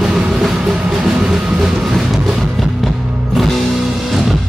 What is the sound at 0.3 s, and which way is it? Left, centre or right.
Train, centre.